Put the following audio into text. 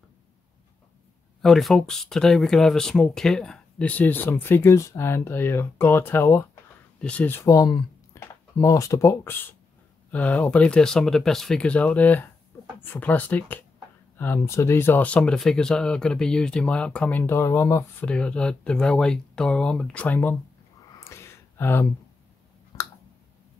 Howdy folks, today we're going to have a small kit. This is some figures and a guard tower. This is from Masterbox. I believe they're some of the best figures out there for plastic. So these are some of the figures that are going to be used in my upcoming diorama for the railway diorama, the train one.